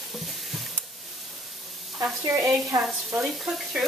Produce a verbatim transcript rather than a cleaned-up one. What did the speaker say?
After your egg has fully cooked through,